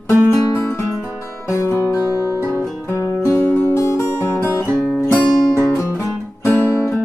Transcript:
(no speech)